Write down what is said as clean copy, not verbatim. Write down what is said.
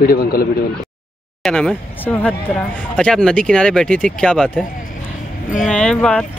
Video बंद करो, video बंद करो। क्या नाम है? सुभद्रा। अच्छा, आप नदी किनारे बैठी थी, क्या बात है? मैं बात।